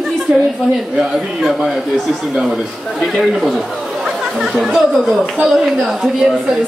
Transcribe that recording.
Please carry it for him. Yeah, I think you might have to assist him down with this. You can carry him also. On the shoulder. Go, go, go. Follow him down to the other side of the